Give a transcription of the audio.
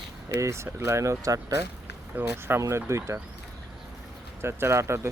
এই লাইনেও 4টা এবং সামনে 2টা, 4 4 8।